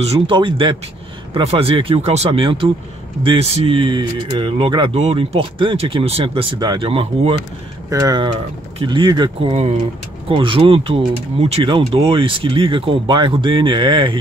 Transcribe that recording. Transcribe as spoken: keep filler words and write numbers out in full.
Junto ao I D E P, para fazer aqui o calçamento desse eh, logradouro importante aqui no centro da cidade. É uma rua eh, que liga com o conjunto Mutirão dois, que liga com o bairro D N R.